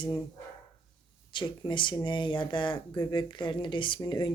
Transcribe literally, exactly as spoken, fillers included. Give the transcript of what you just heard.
Çekmesini ya da göbeklerini resmini.